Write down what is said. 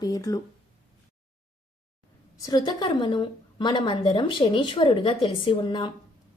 పేర్లు. శృతకర్మను మనమందరం శనీశ్వరుడిగా తెలిసి ఉన్నాం.